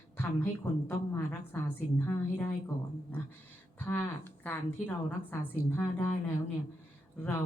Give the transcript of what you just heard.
ทำให้คนต้องมารักษาศีลห้าให้ได้ก่อนนะ ถ้าการที่เรารักษาศีลห้าได้แล้วเนี่ย เรา